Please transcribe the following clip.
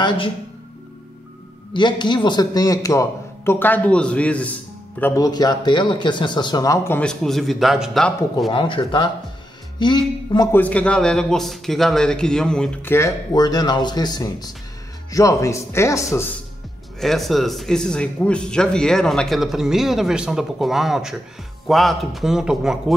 E aqui você tem aqui, ó, tocar duas vezes para bloquear a tela, que é sensacional, que é uma exclusividade da Poco Launcher, tá? E uma coisa que a galera queria muito, que é ordenar os recentes. Jovens, esses recursos já vieram naquela primeira versão da Poco Launcher, 4 ponto alguma coisa.